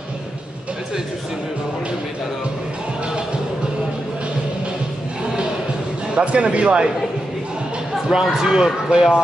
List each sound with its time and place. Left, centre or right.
6.1 s speech: right
7.9 s speech: centre